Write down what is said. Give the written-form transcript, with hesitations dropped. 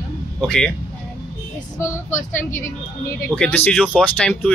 Okay. And this is my first time giving NEET exam. Okay, this is your first time to